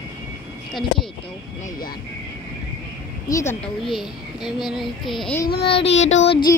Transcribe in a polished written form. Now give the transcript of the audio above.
करके देखता हूँ। नहीं यार ये करता हूँ, ये मेरे के एक मिनट, ये तो।